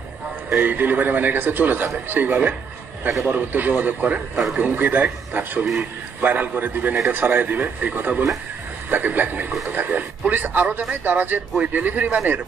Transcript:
এই ডেলিভারি ম্যানের কাছে চলে যাবে, সেইভাবে তাকে পরবর্তী যোগাযোগ করে, তাকে হুমকি দেয়, তার ছবি ভাইরাল করে দিবে, নেটে ছড়াই দিবে, এই কথা বলে তাকে ব্ল্যাকমেইল করতে থাকে। পুলিশ আরও জানায়, দারাজের ওই ডেলিভারি ম্যানের